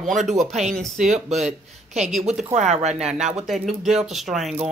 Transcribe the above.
I want to do a paint and sip, but can't get with the crowd right now. Not with that new Delta strain going.